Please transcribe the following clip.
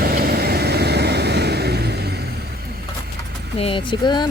네, 지금